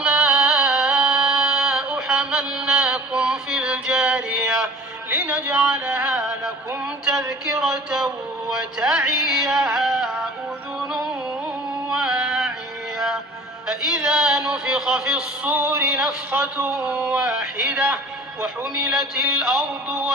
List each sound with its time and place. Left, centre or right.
0.0 s music: centre
6.8 s a sound: centre
11.9 s a sound: centre
13.7 s a man's voice: centre
15.4 s a man's voice: right
18.8 s a man's voice: centre